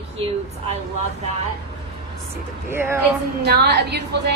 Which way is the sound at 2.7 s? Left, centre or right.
Centre.